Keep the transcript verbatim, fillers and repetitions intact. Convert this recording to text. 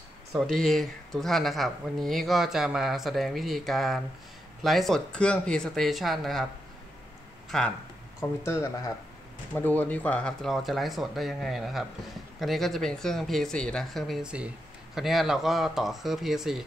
สวัสดีทุกท่านนะครับ วันนี้ก็จะมาแสดงวิธีการ ไลฟ์สดเครื่อง PlayStation นะครับ ผ่านคอมพิวเตอร์นะครับ มาดูกันดีกว่าครับเราจะไลฟ์สดได้ยังไงนะครับอันนี้ก็จะเป็นเครื่อง พี สี่ นะเครื่อง พี สี่ คราวนี้เราก็ต่อเครื่อง พี สี่